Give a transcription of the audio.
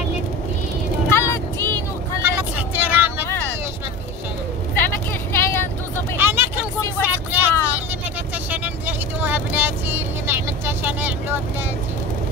قلة الدين وقلة قلة الاحترام، ما فيش. زعما كاين حنايا ندوزو به. أنا كنقول ساعة بناتي اللي ما درتهاش أنا يدوها بناتي، اللي ما عملتهاش أنا يعملوها بناتي.